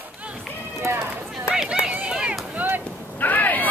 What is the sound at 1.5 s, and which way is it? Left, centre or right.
Run, centre.